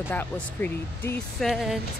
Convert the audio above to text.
That was pretty decent.